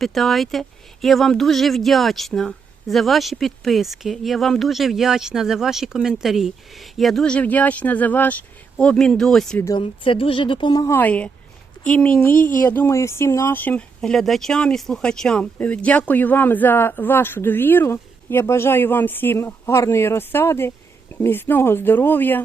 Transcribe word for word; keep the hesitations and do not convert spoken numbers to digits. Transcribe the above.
Питайте. Я вам дуже вдячна за ваші підписки. Я вам дуже вдячна за ваші коментарі. Я дуже вдячна за ваш обмін досвідом. Це дуже допомагає і мені, і, я думаю, всім нашим глядачам і слухачам. Дякую вам за вашу довіру. Я бажаю вам всім гарної розсади, міцного здоров'я.